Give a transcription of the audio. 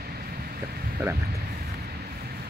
Jó, remek.